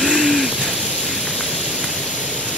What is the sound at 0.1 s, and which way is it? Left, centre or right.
Hoot, centre.